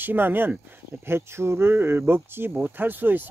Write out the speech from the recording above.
심하면 배추를 먹지 못할 수 있습니다.